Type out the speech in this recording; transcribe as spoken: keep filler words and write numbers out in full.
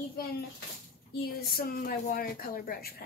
Even use some of my watercolor brush pens.